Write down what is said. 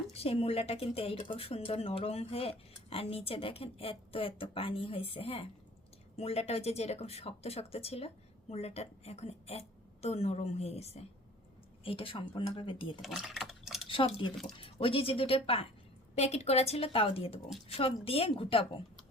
সেই মূলাটা কিন্তু এইরকম সুন্দর নরম হয়ে, আর নিচে দেখেন এত এত পানি হয়েছে। হ্যাঁ, মূলাটা ওই যে যেরকম শক্ত শক্ত ছিল, মূলাটা এখন এত নরম হয়ে গেছে। এইটা সম্পূর্ণভাবে দিয়ে দেবো, সব দিয়ে দেবো। ওই যে যে দুটো প্যাকেট করা ছিল তাও দিয়ে দেবো, সব দিয়ে ঘুটাবো।